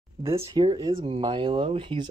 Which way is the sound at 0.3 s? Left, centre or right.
Centre.